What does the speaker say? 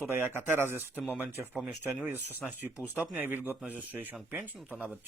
Jaka teraz jest w tym momencie w pomieszczeniu, jest 16,5 stopnia i wilgotność jest 65, no to nawet.